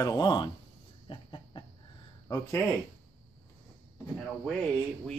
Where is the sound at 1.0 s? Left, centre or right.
Left.